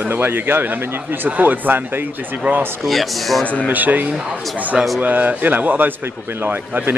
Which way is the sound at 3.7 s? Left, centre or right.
Right.